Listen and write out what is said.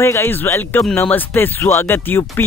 Hey guys, welcome, नमस्ते, स्वागत UP.